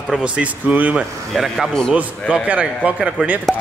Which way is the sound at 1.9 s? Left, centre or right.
Centre.